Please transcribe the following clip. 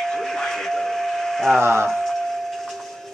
Ah.